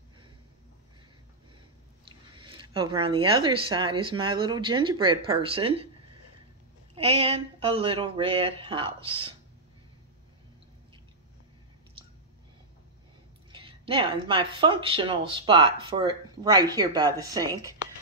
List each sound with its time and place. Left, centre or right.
2.0 s speech: centre
7.0 s speech: centre
13.5 s speech: centre